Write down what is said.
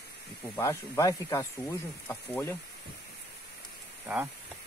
E por baixo vai ficar sujo a folha, tá?